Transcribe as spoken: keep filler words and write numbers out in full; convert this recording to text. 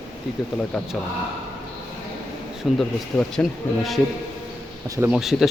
তৃতীয় তলার কাজ চলমান। সুন্দর, বুঝতে পারছেন এই মসজিদ। আসলে মসজিদের।